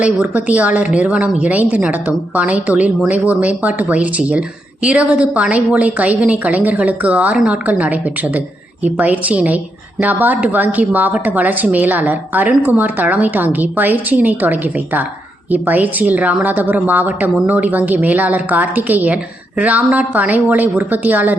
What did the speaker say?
உற்பத்தியாளர் நிறுவனம் இணைந்து நடத்தும் பனை தொழில் முனைவோர் மேம்பாட்டு பயிற்சியில் 20 பனை ஓலை கைவினை கலைஞர்களுக்கு 6 நாட்கள் நடைபெற்றது. இப்பயிற்சியினை நபார்டு வங்கி மாவட்ட வளர்ச்சி மேலாளர் அருண்குமார் தலைமை தாங்கி பயிற்சியினை தொடங்கி வைத்தார். இப்பயிற்சியில் ராமநாதபுரம் மாவட்ட முன்னோடி வங்கி மேலாளர் கார்த்திகேயன், ராம்நாட் பனை ஓலை உற்பத்தியாளர்.